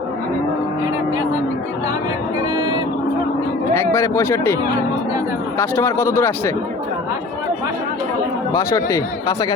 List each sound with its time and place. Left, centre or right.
2.6 s vehicle: centre
3.8 s speech: centre
5.5 s speech: centre
8.5 s speech: centre